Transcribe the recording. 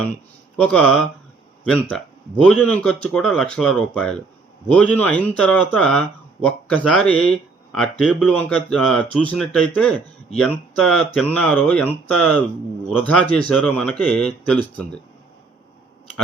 ఒక వింత. భోజనం ఖర్చు కూడా లక్షల రూపాయలు. భోజనం అయిన తర్వాత ఒక్కసారి ఆ టేబుల్ వంక చూసినట్టయితే ఎంత తిన్నారో, ఎంత వృధా చేశారో మనకి తెలుస్తుంది.